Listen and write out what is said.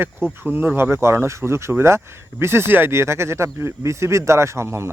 খুব সুন্দরভাবে করানোর সুযোগ সুবিধা বিসিসিআই দিয়ে থাকে, যেটা বিসিবির দ্বারা সম্ভব না।